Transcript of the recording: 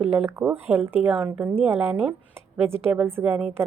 పిల్లలకు హెల్తీగా ఉంటుంది. అలానే వెజిటేబుల్స్ కానీ.